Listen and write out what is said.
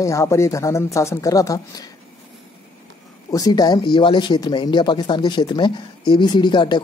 यहाँ पर ये घनानंद शासन कर रहा था, उसी टाइम ये वाले क्षेत्र में, इंडिया पाकिस्तान के क्षेत्र में ABCD का अटैक।